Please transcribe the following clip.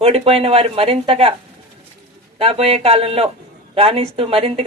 ఓడిపోయిన వారు మరింతగా రాబోయే కాలంలో రాణిస్తూ మరింతగా.